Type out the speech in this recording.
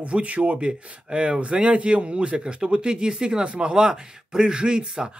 В учебе, в занятии музыкой, чтобы ты действительно смогла прижиться.